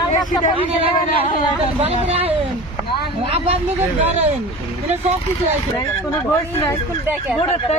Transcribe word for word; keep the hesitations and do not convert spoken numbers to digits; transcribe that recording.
ভালো করে আহেন, আবার লোকের ধরেন, এটা সব কিছু আছে। কোনো গোশ নাই।